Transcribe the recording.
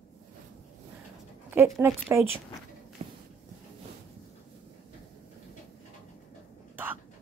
Okay, next page.